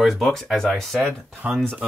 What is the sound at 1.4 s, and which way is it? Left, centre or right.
Speech, right.